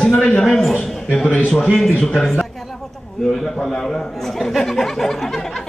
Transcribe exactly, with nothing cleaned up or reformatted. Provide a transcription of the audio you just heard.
Así no le llamemos, dentro de su agenda y su calendario. Le doy la palabra a la presidenta.